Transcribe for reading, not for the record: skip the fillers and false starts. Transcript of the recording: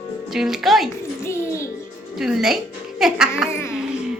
চুল কই? চুল নেই।